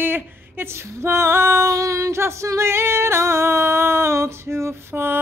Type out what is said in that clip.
It's flown just a little too far.